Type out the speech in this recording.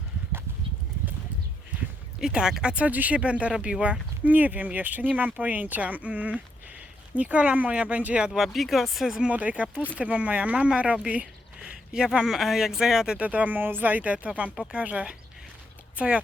I tak, a co dzisiaj będę robiła? Nie wiem jeszcze, nie mam pojęcia. Nikola moja będzie jadła bigos z młodej kapusty, bo moja mama robi. Ja wam, jak zajadę do domu, zajdę, to wam pokażę, co ja